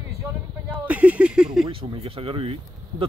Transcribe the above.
Prui, su miga sagarüi. Da